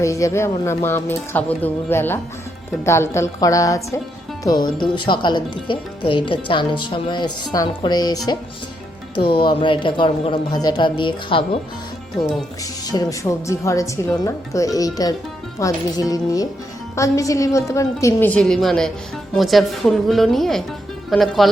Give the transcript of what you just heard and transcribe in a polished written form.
হয়ে যাবে। আমরা মা মেয়ে খাবো দুপুরবেলা। তো ডাল টাল করা আছে, তো সকালের দিকে। তো এটা চানের সময় স্নান করে এসে তো আমরা এটা গরম গরম ভাজাটা দিয়ে খাবো। তো সেরকম সবজি ঘরে ছিল না, তো এইটা পাঁচ মিশিলি নিয়ে, পাঁচ মিশিলি বলতে পারেন তিন মিশিলি, মানে মোচার ফুলগুলো নিয়ে, মানে কলা।